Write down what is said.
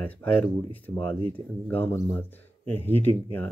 أسۍ فایر وُڈ استعمال ییٚتہِ گامَن منٛز ہیٖٹِنٛگ یا۔